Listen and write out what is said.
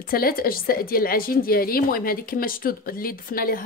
ثلاث أجزاء ديال العجين ديالي. المهم هذه كما شفتوا اللي ضفنا لها.